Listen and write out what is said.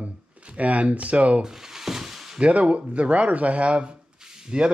And so the routers I have, the other